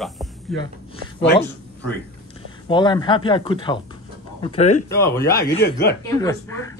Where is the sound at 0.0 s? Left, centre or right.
Centre.